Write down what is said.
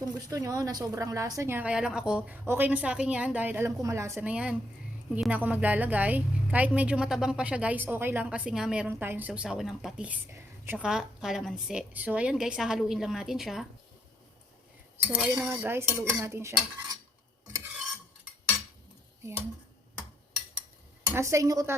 Kung gusto nyo na sobrang lasa niya, kaya lang ako, okay na sa akin yan dahil alam ko malasa na yan. Hindi na ako maglalagay. Kahit medyo matabang pa siya guys, okay lang kasi nga meron tayong sausawan ng patis tsaka kalamansi. So ayan guys, hahaluin lang natin siya. So ayan na nga guys, haluin natin siya. Ayan. Nasa inyo ko.